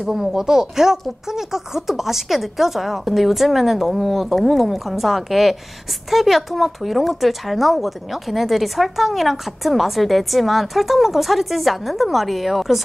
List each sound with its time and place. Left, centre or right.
0.1 s speech: centre